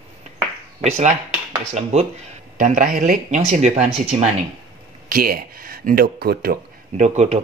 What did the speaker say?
Wis lah, wis lembut. Dan terakhir lik, nyong sing duwe bahan siji maning. Gie, ndog godhog. Ndog godhog.